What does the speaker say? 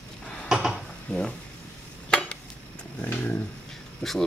Yeah. There. Looks a little